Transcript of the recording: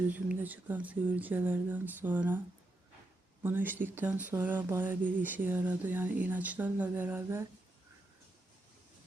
Yüzümde çıkan sivilcelerden sonra bunu içtikten sonra baya bir işe yaradı. Yani ilaçlarla beraber.